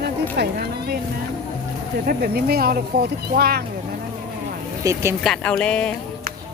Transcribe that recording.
นั่นที่ใส่นะน้องเบนนะ แต่ถ้าแบบนี้ไม่เอาเลยคอที่กว้างแบบนั้นนะไม่ไหว ติดเข็มกัดเอาแล